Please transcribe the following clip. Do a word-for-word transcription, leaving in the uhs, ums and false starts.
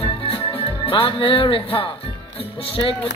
My very heart will shake with.